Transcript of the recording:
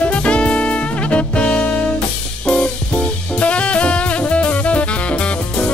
(no speech)